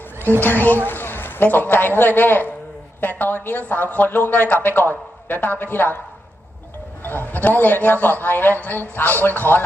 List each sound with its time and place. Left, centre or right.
0.4 s a man's voice: left
7.0 s a man's voice: left